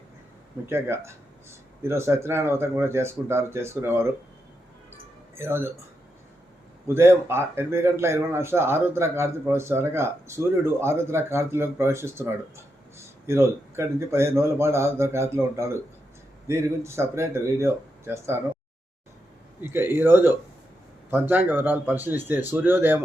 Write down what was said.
ముఖ్యంగా ఈరోజు సత్యనారాయణ వ్రతం కూడా చేసుకుంటారు, చేసుకునేవారు. ఈరోజు ఉదయం 8:20 ఆరుద్ర కార్తీ ప్రవేశించగా సూర్యుడు ఆరుద్ర కార్తీలోకి ప్రవేశిస్తున్నాడు. ఈరోజు ఇక్కడి నుంచి 15 రోజుల పాటు ఆరుద్ర కార్తీలో ఉంటాడు. దీని గురించి సపరేట్ వీడియో చేస్తాను. ఇక ఈరోజు పంచాంగ వివరాలు పరిశీలిస్తే సూర్యోదయం.